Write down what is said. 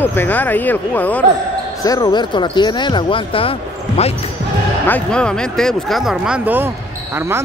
Pegar ahí el jugador C. Roberto la tiene, la aguanta Mike. Mike nuevamente buscando a Armando. Armando.